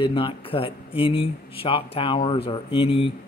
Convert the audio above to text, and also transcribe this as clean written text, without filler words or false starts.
Did not cut any shock towers or any